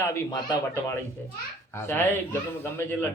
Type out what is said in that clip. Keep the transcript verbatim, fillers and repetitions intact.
આવી માતા વટવાળી છે. સાહેબ, ગમે ગમે જેટલા.